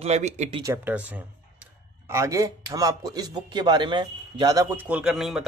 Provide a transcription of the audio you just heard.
में भी 80 चैप्टर्स हैं। आगे हम आपको इस बुक के बारे में ज़्यादा कुछ खोलकर नहीं बता।